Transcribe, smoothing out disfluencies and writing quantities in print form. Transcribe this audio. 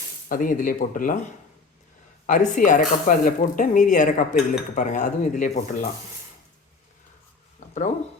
அதையும் இதிலே போட்டுடலாம். அரிசி அரை கப்பு அதில் போட்டு மீதி அரை கப்பு இதில் இருக்குது பாருங்கள், அதுவும் இதிலே போட்டுடலாம். அப்புறம்